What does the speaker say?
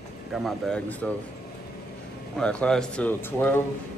Got my bag and stuff. I got class till 12.